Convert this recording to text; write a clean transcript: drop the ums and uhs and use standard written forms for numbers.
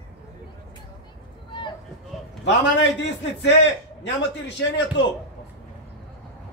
Двама на един с лице, нямате решението.